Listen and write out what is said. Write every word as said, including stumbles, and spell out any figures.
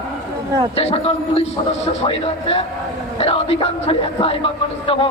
যে সকল পুলিশ সদস্য শহীদ হয়েছে, এরা অধিকাংশ এসআই বা কনস্টেবল।